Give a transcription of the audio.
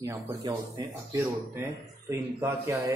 यहाँ पर क्या होते हैं, अपीयर होते हैं। तो इनका क्या है?